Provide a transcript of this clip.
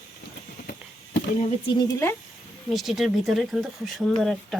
এইভাবে চিনি দিলে মিষ্টিটার ভিতরে কিন্তু খুব সুন্দর একটা।